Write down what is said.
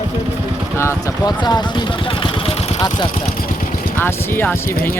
আচ্ছা, 85। আচ্ছা আচ্ছা, 80 80 ভেঙে।